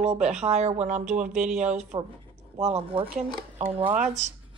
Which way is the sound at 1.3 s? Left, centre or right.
Centre.